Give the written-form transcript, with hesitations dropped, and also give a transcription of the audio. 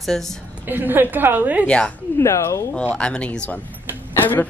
In the college? Yeah. No. Well, I'm going to use one.